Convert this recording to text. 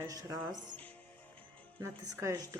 Раз, натискаєш.